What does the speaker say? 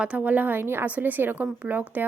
কথা বলা হয়নি। আসলে সেরকম ব্লগ দেওয়া।